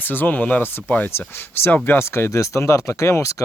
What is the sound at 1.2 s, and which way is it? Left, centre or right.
Speech, left.